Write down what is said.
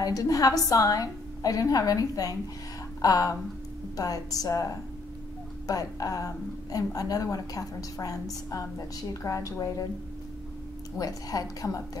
I didn't have a sign. I didn't have anything. And another one of Catherine's friends that she had graduated with had come up there.